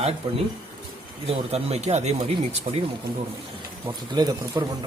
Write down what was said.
Add பண்ணி இதை ஒரு தன்மைக்கு அதே மாதிரி மிக்ஸ் பண்ணி நம்ம கொண்டு வரணும். மொத்தத்தில் இதை ப்ரிப்பேர் பண்ணுற.